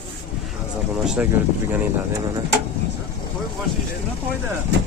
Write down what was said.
Aziz obunachilar, ko'rib turganinglardek mana.